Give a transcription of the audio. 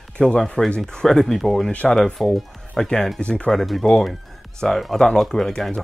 Killzone 3 is incredibly boring, and Shadowfall, again, is incredibly boring. So I don't like Guerrilla Games. I